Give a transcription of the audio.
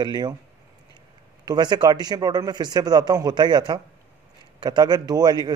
कर लिया हूँ। तो वैसे कार्टेशियन प्रोडक्ट में फिर से बताता हूँ होता क्या था। कहता अगर दो